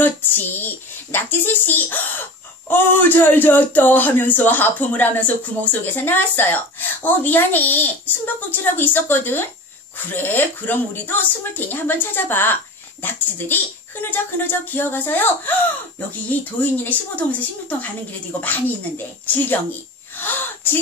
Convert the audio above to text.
그렇지. 낙지 셋이 잘 잤다 하면서 하품을 하면서 구멍 속에서 나왔어요. 미안해. 숨바꼭질하고 있었거든. 그래, 그럼 우리도 숨을 테니 한번 찾아봐. 낙지들이 흐느적 흐느적 기어가서요. 여기 도인이네 15동에서 16동 가는 길에도 이거 많이 있는데 질경이.